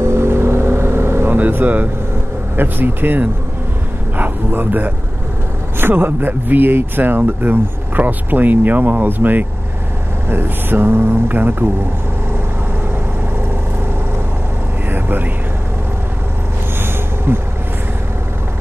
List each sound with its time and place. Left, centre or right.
0.0 s vehicle: right
1.3 s speech: right
14.9 s music: right
17.3 s speech: right